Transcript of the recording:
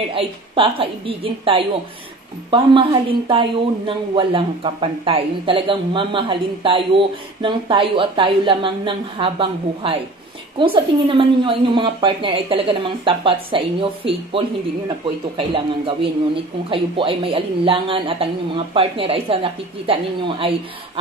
Ay pakaibigin tayo, pamahalin tayo ng walang kapantay. Yung talagang mamahalin tayo ng tayo at tayo lamang ng habang buhay. Kung sa tingin naman ninyo ang inyong mga partner ay talaga namang tapat sa inyo, faithful, hindi niyo na po ito kailangan gawin. Ngunit kung kayo po ay may alinlangan at ang inyong mga partner ay sa nakikita ninyo ay